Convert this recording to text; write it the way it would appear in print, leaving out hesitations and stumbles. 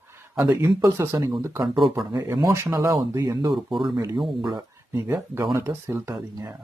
அந்த இம்பல்சஸை நீங்க வந்து கண்ட்ரோல் பண்ணுங்க. எமோஷனலா வந்து எந்த ஒரு பொருள் மேலேயும் உங்களை நீங்க கவனத்தை செலுத்தாதீங்க.